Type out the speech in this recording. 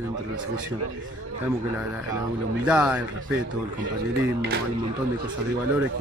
Dentro de la selección. Sabemos que la humildad, el respeto, el compañerismo, hay un montón de cosas de valores.